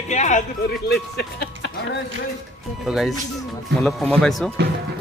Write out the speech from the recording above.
তো গাইজ, মই অলপ সময় পাইছোঁ।